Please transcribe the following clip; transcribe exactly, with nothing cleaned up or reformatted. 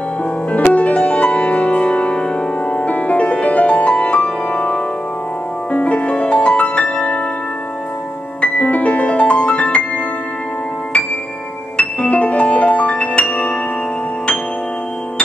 (no speech)